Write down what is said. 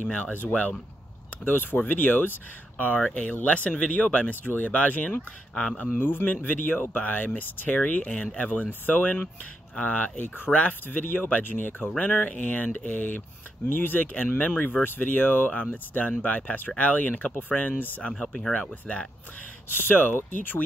Email as well. Those four videos are a lesson video by Miss Julia Bajian, a movement video by Miss Terry and Evelyn Thoen, a craft video by Jania Renner, and a music and memory verse video that's done by Pastor Alley and a couple friends. I'm helping her out with that. So each week,